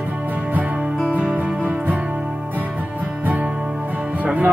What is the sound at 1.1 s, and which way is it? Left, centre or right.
Music, right.